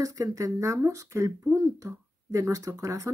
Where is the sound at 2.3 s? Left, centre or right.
Right.